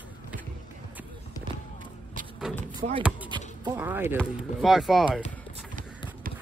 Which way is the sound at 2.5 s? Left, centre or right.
Centre.